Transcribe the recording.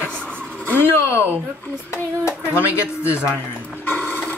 No! Let me get this iron.